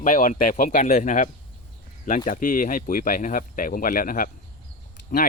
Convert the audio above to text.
ใบอ่อนแตกพร้อมกันเลยนะครับ หลังจากที่ให้ปุ๋ยไปนะครับ แตกพร้อมกันแล้วนะครับ ง่าย